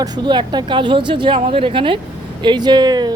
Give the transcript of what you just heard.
শুধু একটা কাজ হয়েছে যে আমাদের এখানে এই যে